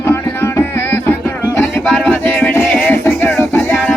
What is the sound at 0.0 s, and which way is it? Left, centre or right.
Music, left.